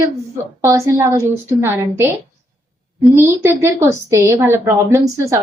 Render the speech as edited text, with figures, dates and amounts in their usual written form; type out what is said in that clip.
Person లాగా చూస్తున్నారంటే, మీ దగ్గరకు వస్తే వాళ్ళ ప్రాబ్లమ్స్.